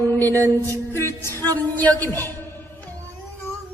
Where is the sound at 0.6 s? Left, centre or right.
Left.